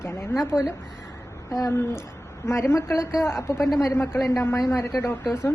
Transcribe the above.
എന്നാൽ പോലും മരുമക്കളൊക്കെ, അപ്പൂപ്പൻ്റെ മരുമക്കൾ, എൻ്റെ അമ്മായിമാരൊക്കെ ഡോക്ടേഴ്സും.